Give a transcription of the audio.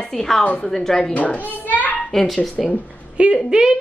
Messy house doesn't drive you nuts. Interesting. He did.